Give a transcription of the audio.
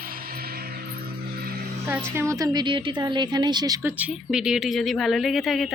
তো আজকের মতন ভিডিওটি তাহলে এখানেই শেষ করছি। ভিডিওটি যদি ভালো লেগে থাকে।